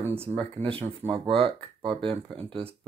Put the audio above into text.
Given some recognition for my work by being put into this